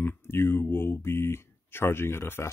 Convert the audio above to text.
You will be charging at a faster